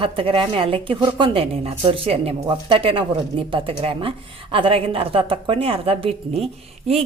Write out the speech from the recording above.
10 gram ಏಲಕ್ಕಿ ಹುರ್ಕೊಂಡೇನಿ ನಾ, ತೋರಿಸಿ ನಿಮ್ಗೆ. ಒತ್ತಟೆನ ಹುರಿದ್ನಿ 20 ಗ್ರಾಮ. ಅದ್ರಾಗಿಂದ ಅರ್ಧ ತಕ್ಕೊಂಡು ಅರ್ಧ ಬಿಟ್ನಿ. ಈಗ.